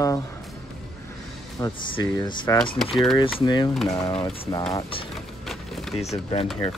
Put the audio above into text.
Let's see, is Fast and Furious new? No, it's not. These have been here.